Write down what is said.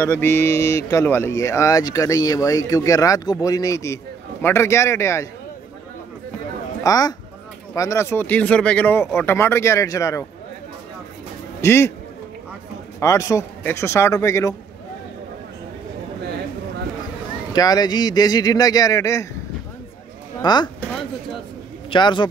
भी कल वाला ही है, आज का नहीं है भाई, क्योंकि रात को बोली नहीं थी। मटर क्या रेट है आज? हाँ 1500, 300 रुपये किलो। और टमाटर क्या रेट चला रहे हो जी? 800, 160 रुपये किलो। क्या हाल है जी? देसी टिंडा क्या रेट है? हाँ 400।